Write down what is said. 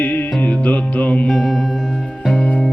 Додому.